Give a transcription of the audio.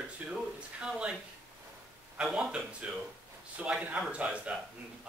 Too, it's kind of like I want them to, so I can advertise that. And